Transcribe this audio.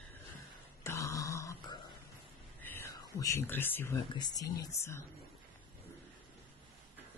Так, очень красивая гостиница.